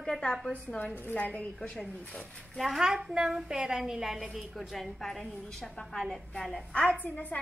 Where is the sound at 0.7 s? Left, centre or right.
Left.